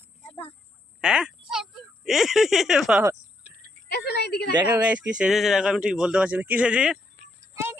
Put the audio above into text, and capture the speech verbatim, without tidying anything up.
হ্যাঁ, এ বাবা। দেখো গাইস কি সেজেছে, দেখো আমি ঠিক বলতে পারছি না কি সেজে।